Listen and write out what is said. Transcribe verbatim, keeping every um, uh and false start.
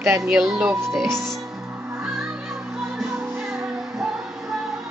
then you'll love this.